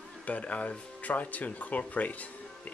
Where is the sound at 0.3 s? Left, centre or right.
Left.